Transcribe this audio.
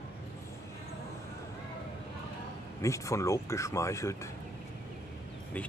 Nicht von Lob geschmeichelt, nicht.